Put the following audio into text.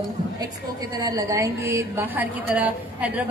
Expo की तरह लगाएंगे बाहर की तरह हैदराबाद।